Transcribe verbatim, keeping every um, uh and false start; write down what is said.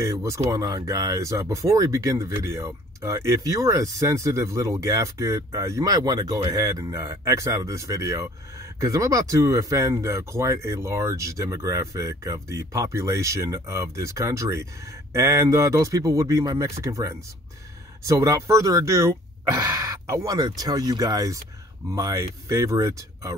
Hey, what's going on, guys? Uh, before we begin the video, uh, if you're a sensitive little gafget, uh, you might want to go ahead and uh, X out of this video, because I'm about to offend uh, quite a large demographic of the population of this country, and uh, those people would be my Mexican friends. So without further ado, I want to tell you guys my favorite uh,